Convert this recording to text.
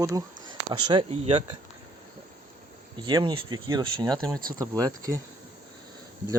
Воду, а ще і як ємність, в якій розчинятимуться таблетки для.